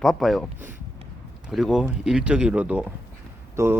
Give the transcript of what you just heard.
바빠요. 그리고 일적으로도 또.